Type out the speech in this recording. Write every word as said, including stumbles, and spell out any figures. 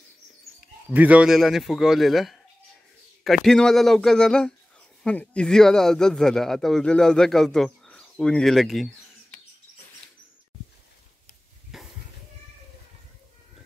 भिजवलेलं आणि फुगवलेलं. कठीणवाला लवकर झाला, पण इझीवाला अर्धाच झाला. आता उरलेला अर्धा करतो ऊन गेलं की.